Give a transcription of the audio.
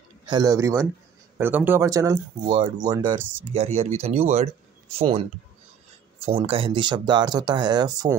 Hello everyone, welcome to our channel Word Wonders. We are here with a new word, phone. Phone का हिंदी शब्दार्थ होता है phone.